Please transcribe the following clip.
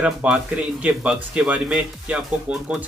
अगर हम बात करें इनके बग्स के बारे में कि आपको कौन कौन से